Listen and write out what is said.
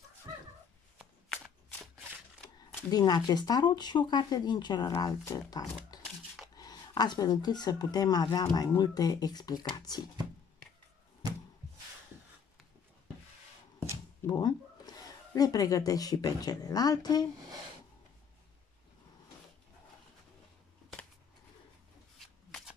Din acest tarot și o carte din celălalt tarot, astfel încât să putem avea mai multe explicații. Bun. Le pregătesc și pe celelalte.